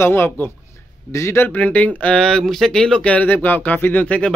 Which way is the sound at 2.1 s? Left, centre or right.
Centre.